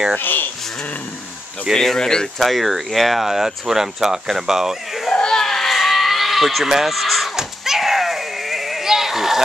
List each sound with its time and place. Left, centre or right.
0.2 s speech: left
1.7 s speech: centre
2.3 s speech: centre
5.1 s screaming: centre
5.7 s a sound: centre